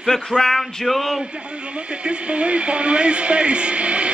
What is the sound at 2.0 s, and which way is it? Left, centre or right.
A man's voice, right.